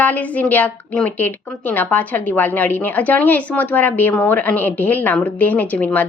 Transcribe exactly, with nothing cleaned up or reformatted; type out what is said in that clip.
Rallis India limited કંપનીના પાછળ દિવાલને અડીને અજાણ્યા ઇસમો દ્વારા બે મોર અને ઢેલના મૃતદેહને જમીનમાં.